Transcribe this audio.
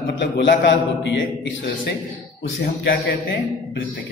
मतलब गोलाकार होती है इस तरह से, उसे हम क्या कहते हैं? वृत्त।